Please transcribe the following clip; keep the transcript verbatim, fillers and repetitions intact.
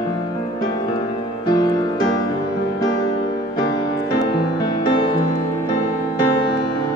(no speech)